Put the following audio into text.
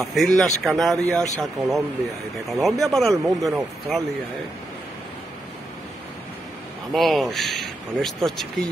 Las Islas Canarias a Colombia y de Colombia para el mundo en Australia, ¿eh? Vamos con estos chiquillos.